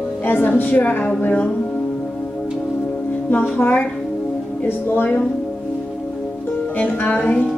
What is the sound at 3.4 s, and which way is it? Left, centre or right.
A woman's voice, left.